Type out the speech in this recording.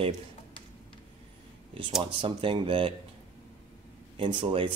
Tape. You just want something that insulates.